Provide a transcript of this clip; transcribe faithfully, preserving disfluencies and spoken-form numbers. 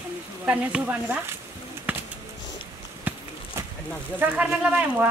Tanya suba ni ba? Sarkar nang labai mo.